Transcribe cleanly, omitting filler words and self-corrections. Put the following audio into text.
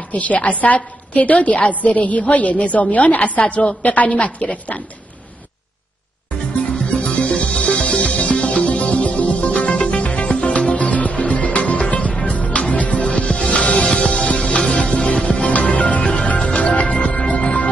ارتش اسد تعدادی از زرهی‌های نظامیان اسد را به غنیمت گرفتند.